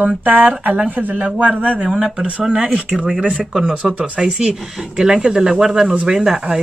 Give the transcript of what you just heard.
Contar al ángel de la guarda de una persona y que regrese con nosotros. Ahí sí, que el ángel de la guarda nos venda a